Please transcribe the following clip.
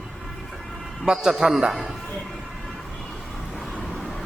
বাচ্চা ঠান্ডা।